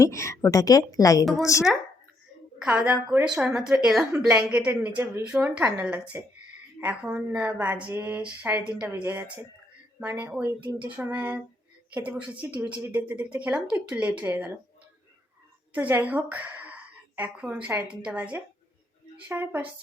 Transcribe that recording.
ওটাকে লাগিয়ে দিচ্ছি। বন্ধুরা, খাওয়া দাওয়া করে সবেমাত্র এলাম ব্ল্যাঙ্কেটের নিচে, ভীষণ ঠান্ডা লাগছে। এখন বাজে 3:30 বেজে গেছে, মানে ওই 3টের সময় খেতে বসেছি, টিভি টিভি দেখতে দেখতে খেলাম, তো একটু লেট হয়ে গেল। তো যাই হোক, এখন 3:30 বাজে, 5:30।